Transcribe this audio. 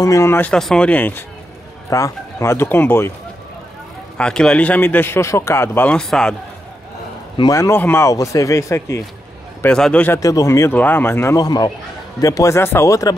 Dormindo na Estação Oriente, tá? Lá do comboio. Aquilo ali já me deixou chocado, balançado. Não é normal você ver isso aqui. Apesar de eu já ter dormido lá, mas não é normal. Depois essa outra.